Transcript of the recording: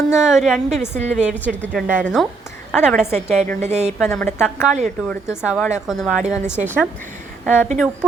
ഒന്ന് ഒരു 2 വിസിലിൽ വേവിച്ചെടുത്തിട്ടുണ്ടായിരുന്നു. അതവിടെ സെറ്റായിട്ടുണ്ട്. ഇതേ ഇപ്പം നമ്മുടെ തക്കാളി ഇട്ട് കൊടുത്തു. സവാളയൊക്കെ ഒന്ന് വാടി വന്ന ശേഷം പിന്നെ ഉപ്പ്.